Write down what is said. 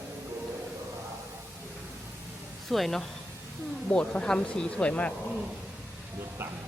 สวยเนาะ โบสถ์เขาทำสีสวยมาก รถต่ำ